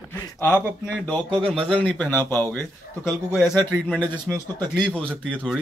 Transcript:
आप अपने डॉग को अगर मजल नहीं पहना पाओगे तो कल को कोई ऐसा ट्रीटमेंट है जिसमें उसको तकलीफ हो सकती है थोड़ी।